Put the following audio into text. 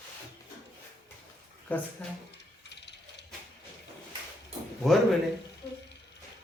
कस काय वर म्हणे.